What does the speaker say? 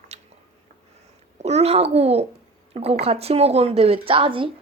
꿀하고 이거 같이 먹었는데 왜 짜지?